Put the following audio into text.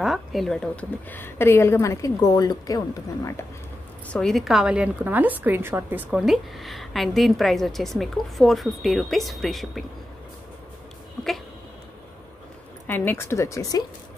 Elevate అవుతుంది. రియల్గా మనకి గోల్డ్ లుక్కే ఉంటుంది అనమాట. సో ఇది కావాలి అనుకున్న వాళ్ళు స్క్రీన్ షాట్ తీసుకోండి. అండ్ దీని ప్రైస్ వచ్చేసి మీకు 450 rupees free shipping. Okay, and next వచ్చేసి.